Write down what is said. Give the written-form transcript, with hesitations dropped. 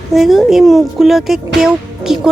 দেখো এই মুখগুলোকে কেউ কি করে।